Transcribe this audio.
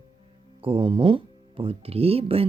Кому потрібен